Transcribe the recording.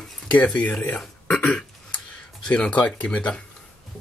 Kefiiriä. Siinä on kaikki, mitä.